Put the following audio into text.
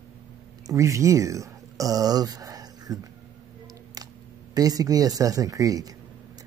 Review of basically Assassin's Creed.